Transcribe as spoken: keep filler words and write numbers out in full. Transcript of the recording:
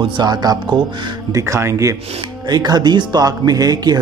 मोजज़ात आपको दिखाएंगे। एक हदीस पाक में है कि।